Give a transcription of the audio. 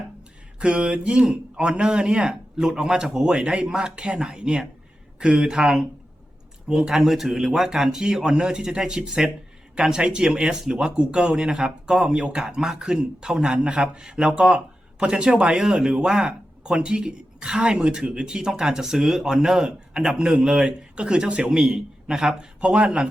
คือยิ่ง Honor เนี่ยหลุดออกมาจากหัวเว่ยได้มากแค่ไหนเนี่ย คือทาง วงการมือถือหรือว่าการที่ Honor ที่จะได้ชิปเซ็ตการใช้ GMS หรือว่า Google เนี่ยนะครับก็มีโอกาสมากขึ้นเท่านั้นนะครับ แล้วก็ potential buyer หรือว่าคนที่ค่ายมือถือที่ต้องการจะซื้อ Honor อันดับหนึ่งเลยก็คือเจ้าเสี่ยวมี่นะครับ เพราะว่าหลัง